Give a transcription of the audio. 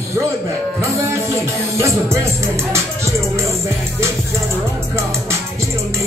Throw it back, come back in. That's my best friend. She a real bad bitch, drive her own car. She don't need.